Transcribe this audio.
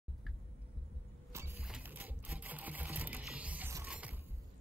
(no speech)